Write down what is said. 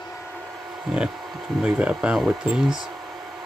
Yeah, you can move it about with these.